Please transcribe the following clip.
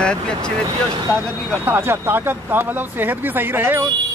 सेहत भी अच्छी रहती है और ताकत भी करता है। अच्छा, ताकत, हाँ, मतलब सेहत भी सही रहे और।